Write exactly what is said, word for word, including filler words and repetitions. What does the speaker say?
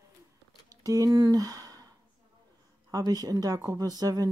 Den habe ich in der Gruppe sieben.